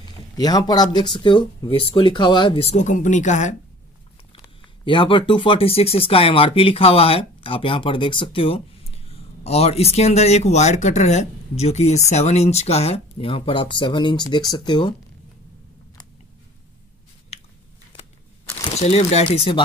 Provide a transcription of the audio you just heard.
यहाँ पर आप देख सकते हो विस्को लिखा हुआ है, विस्को कंपनी का है। यहाँ पर 246 इसका MRP लिखा हुआ है, आप यहाँ पर देख सकते हो। और इसके अंदर एक वायर कटर है जो कि 7 इंच का है, यहाँ पर आप 7 इंच देख सकते हो। चलिए अब डायरेक्ट इसे बाहर।